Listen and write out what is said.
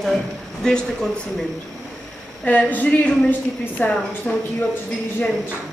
Deste acontecimento. Gerir uma instituição, estão aqui outros dirigentes.